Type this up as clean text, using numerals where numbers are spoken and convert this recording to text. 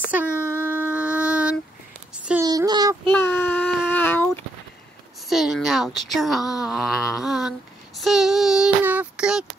Song, sing out loud, sing out strong, sing of great.